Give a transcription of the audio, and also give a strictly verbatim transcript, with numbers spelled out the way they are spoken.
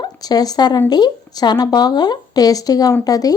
చేస్తారండి. చాలా బాగా టేస్టీగా ఉంటుంది.